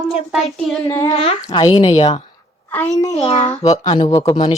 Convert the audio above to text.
పట్టి ఉన్న ఐనయ అయినయా అను ఒక.